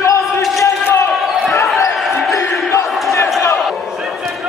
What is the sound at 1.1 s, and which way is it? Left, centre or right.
Basketball bounce, centre.